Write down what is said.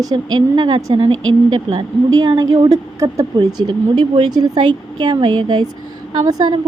ശേഷം എണ്ണ കാച്ചാനാണ് എന്റെ പ്ലാൻ. മുടിയാണെങ്കിൽ ഒടുക്കത്തെ പൊഴിച്ചിൽ, മുടി പൊഴിച്ചിൽ സഹിക്കാൻ വയ്യ ഗൈസ്. അവസാനം.